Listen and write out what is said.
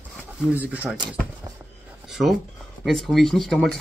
Nur, dass ihr Bescheid wisst. So, und jetzt probiere ich nicht nochmal zu